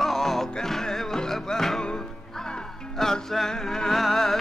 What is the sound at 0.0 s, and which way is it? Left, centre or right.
Music, centre.